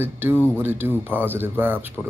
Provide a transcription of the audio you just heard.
It do, what it do, positive vibes.